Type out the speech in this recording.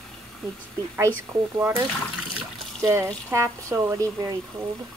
Needs to be ice cold water. The tap's already very cold.